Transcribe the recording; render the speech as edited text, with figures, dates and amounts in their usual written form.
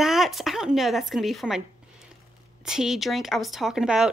That, I don't know, that's going to be for my tea drink I was talking about.